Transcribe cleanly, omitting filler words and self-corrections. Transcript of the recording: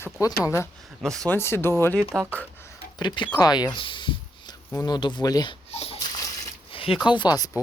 Спекотно, але на сонці доволі так припікає. Воно доволі. Яка у вас погода?